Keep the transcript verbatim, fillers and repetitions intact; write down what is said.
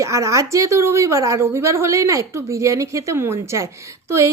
আর আজ যেহেতু রবিবার, আর রবিবার হলেই না একটু বিরিয়ানি খেতে মন চায়, তো এই।